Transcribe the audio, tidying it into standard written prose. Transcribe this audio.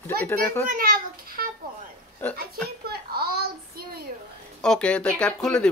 এটা দেখো। This one have a cap on. I can't put all cereal on. Okay, তো cap খুলে।